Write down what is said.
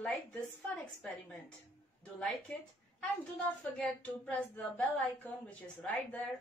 Like this fun experiment. Do like it and do not forget to press the bell icon which is right there.